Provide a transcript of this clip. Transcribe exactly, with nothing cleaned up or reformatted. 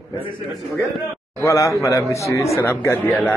Merci. Voilà, madame, monsieur, ça n'a regardé là.